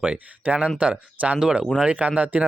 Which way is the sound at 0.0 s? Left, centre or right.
Right.